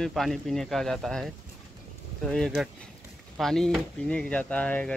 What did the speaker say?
पानी पीने का जाता है, तो ये पानी पीने के जाता है।